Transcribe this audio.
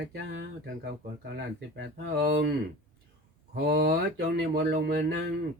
เจ้าทั้งเก้าโกฏิเก้าล้าน 18 พระองค์ ขอจงนิมนต์ลงมานั่ง